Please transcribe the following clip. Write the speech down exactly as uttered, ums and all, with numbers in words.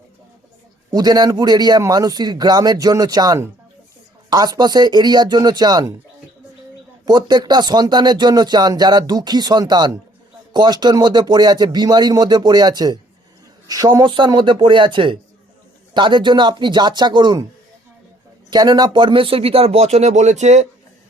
উদয়নারায়ণপুর এরিয়ায় মানুষের গ্রামের জন্য চান, আশপাশের এরিয়ার জন্য চান, প্রত্যেকটা সন্তানের জন্য চান, যারা দুঃখী সন্তান, কষ্টের মধ্যে পড়ে আছে, বিমারির মধ্যে পড়ে আছে, সমস্যার মধ্যে পড়ে আছে, তাদের জন্য আপনি যাচ্ছা করুন। কেননা পরমেশ্বর পিতার বচনে বলেছে।